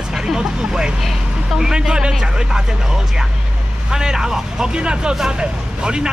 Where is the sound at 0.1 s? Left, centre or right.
Centre.